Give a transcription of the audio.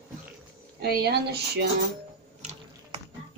Ayan na siya.